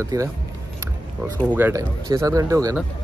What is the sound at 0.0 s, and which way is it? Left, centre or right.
Speech, centre.